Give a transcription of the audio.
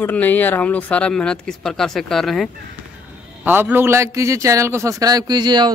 नहीं यार, हम लोग सारा मेहनत किस प्रकार से कर रहे हैं। आप लोग लाइक कीजिए, चैनल को सब्सक्राइब कीजिए और।